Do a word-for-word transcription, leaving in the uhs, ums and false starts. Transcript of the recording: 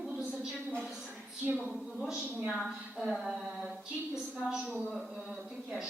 Буду зачитувати з цілого положення, е, тільки скажу е, таке,